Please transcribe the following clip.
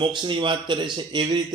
મોક્ષની વાત કરે છે. એવી રીતે.